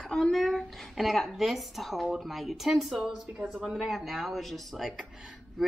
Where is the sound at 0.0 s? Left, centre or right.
Centre.